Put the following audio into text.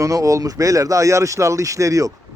Olmuş beyler, daha yarışlarla işleri yok.